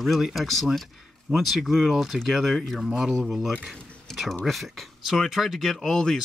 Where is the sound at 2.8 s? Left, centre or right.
Centre.